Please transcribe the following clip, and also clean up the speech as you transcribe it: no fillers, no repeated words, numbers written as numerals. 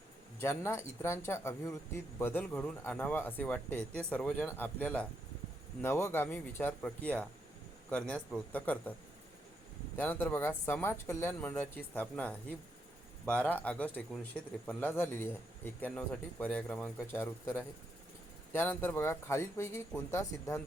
ज्यांना इतरांच्या अभिवृत्तीत बदल घडवून आणावा असे वाटते, ते सर्वजण आपल्याला नवगामी विचार प्रक्रिया करण्यास प्रवृत्त करतात. त्यानंतर बघा, समाज कल्याण मंडळाची स्थापना ही 12 ऑगस्ट 1953ला झालेली आहे. 91साठी पर्याय क्रमांक 4 उत्तर आहे. त्यानंतर बघा, खालीलपैकी कोणता सिद्धांत